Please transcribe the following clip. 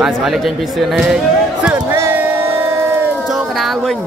បាទ ស្វាយលេខចេញពីសឿនហេង សឿនហេងចូលកដាលវិញ។